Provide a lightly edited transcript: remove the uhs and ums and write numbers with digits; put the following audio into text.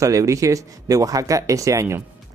Alebrijes de Oaxaca ese año.